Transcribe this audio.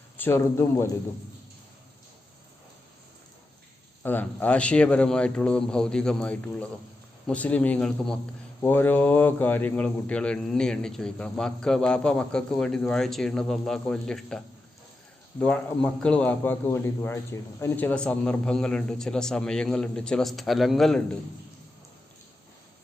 ചെറുതും വലുതും. അതാണ് ആശയപരമായിട്ടുള്ളതും ഭൗതികമായിട്ടുള്ളതും. മുസ്ലിമീങ്ങൾക്ക് മൊത്തം ഓരോ കാര്യങ്ങളും കുട്ടികൾ എണ്ണി എണ്ണി ചോദിക്കണം. ബാപ്പ മക്കൾക്ക് വേണ്ടി ദുആ ചെയ്യുന്നത് അള്ളാഹ്ക്ക് വലിയ ഇഷ്ടമാണ്. മക്കൾ ബാപ്പാക്ക് വേണ്ടി ദുആ ചെയ്യണം. അതിന് ചില സന്ദർഭങ്ങളുണ്ട്, ചില സമയങ്ങളുണ്ട്, ചില സ്ഥലങ്ങളുണ്ട്.